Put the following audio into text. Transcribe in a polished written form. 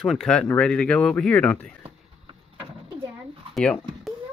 One cut and ready to go over here, don't they? Hey, Dad. Yep.